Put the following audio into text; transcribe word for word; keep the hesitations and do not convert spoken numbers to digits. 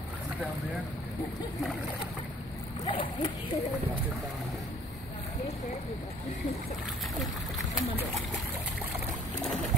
Sit down there. Sit down here. Yeah, sure. Come on.